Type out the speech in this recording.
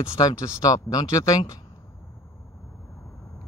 It's time to stop, don't you think?